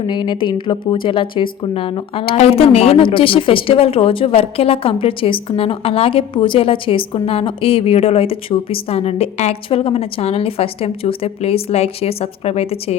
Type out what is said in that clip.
నేనైతే ఇంట్లో పూజ ఎలా చేసుకున్నాను, అలాగే అయితే నేను వచ్చేసి ఫెస్టివల్ రోజు వర్క్ ఎలా కంప్లీట్ చేసుకున్నాను, అలాగే పూజ ఎలా చేసుకున్నాను ఈ వీడియోలో అయితే చూపిస్తానండి. యాక్చువల్గా మన ఛానల్ని ఫస్ట్ టైం చూస్తే please like, share, subscribe అయితే చేయండి.